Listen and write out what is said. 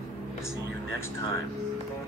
See you next time.